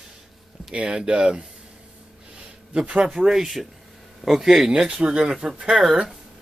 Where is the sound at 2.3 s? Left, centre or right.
Right.